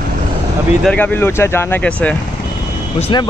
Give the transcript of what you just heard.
अभी इधर का भी लोचा जाना कैसे है। उसने।